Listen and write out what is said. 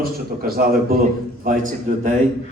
То казали, було 20 людей.